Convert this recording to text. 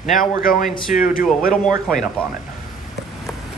Now we're going to do a little more cleanup on it.